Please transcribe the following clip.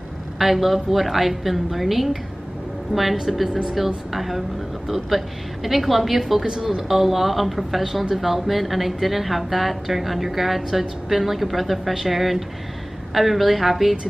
I love what I've been learning, minus the business skills. I haven't really loved those, but I think Columbia focuses a lot on professional development, and I didn't have that during undergrad, so it's been like a breath of fresh air, and I've been really happy to